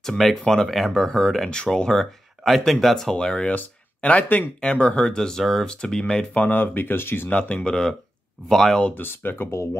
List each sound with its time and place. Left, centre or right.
0.4 s speech: centre
3.5 s speech: left
6.3 s speech: left
7.2 s speech: centre
8.9 s speech: left